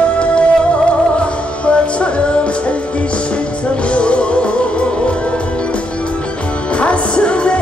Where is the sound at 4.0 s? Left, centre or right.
Left.